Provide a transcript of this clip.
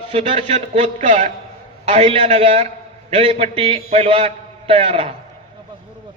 सुदर्शन कोतकर, अहिल्यानगर, निळीपट्टी पैलवान तयार राहा.